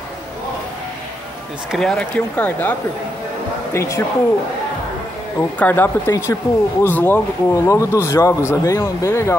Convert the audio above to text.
Eles criaram aqui um cardápio. Tem tipo... O cardápio tem tipo o logo dos jogos, é bem, bem legal.